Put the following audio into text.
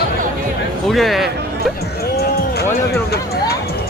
오케이. 안녕하세요, 여러분들.